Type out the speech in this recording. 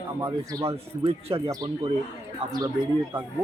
আমাদের সবার শুভেচ্ছা জ্ঞাপন করে আমরা বেরিয়ে থাকবো।